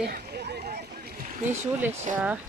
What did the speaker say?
མི་ཞུ་ལེ་ཤ།